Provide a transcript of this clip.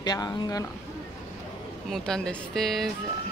Piangono, mutande stese.